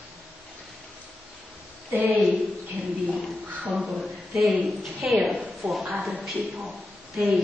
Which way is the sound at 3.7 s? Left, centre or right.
Centre.